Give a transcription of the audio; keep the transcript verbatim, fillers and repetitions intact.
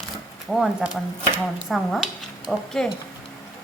ओव्हनचा पण खाऊन सांगू. हां, ओके.